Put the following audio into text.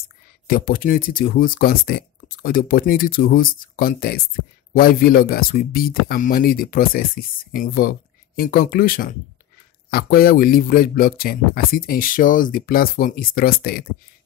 The opportunity to host contests, while vloggers will bid and manage the processes involved. In conclusion, Akwaya will leverage blockchain as it ensures the platform is trusted.